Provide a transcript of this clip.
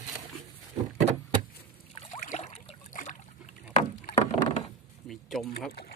มีจมครับ